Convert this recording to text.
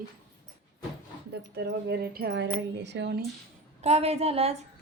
दप्तर वगैरे ठेवायला लागली श्रावणी. का वेळ झाला आज?